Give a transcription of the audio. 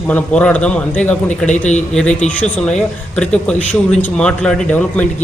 మనం పోరాడదాము. అంతేకాకుండా ఇక్కడైతే ఏదైతే ఇష్యూస్ ఉన్నాయో ప్రతి ఒక్క ఇష్యూ గురించి మాట్లాడి డెవలప్మెంట్కి.